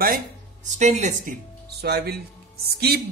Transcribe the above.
By stainless steel. So I will skip.